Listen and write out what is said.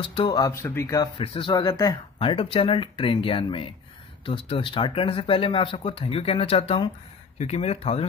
दोस्तों आप सभी का फिर से स्वागत है हमारे YouTube channel train ज्ञान में। दोस्तों स्टार्ट करने से पहले मैं आप सबको thank you कहना चाहता हूं क्योंकि मेरे 1000